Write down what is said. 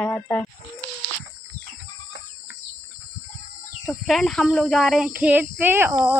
आता है। तो फ्रेंड हम लोग जा रहे हैं खेत पे और।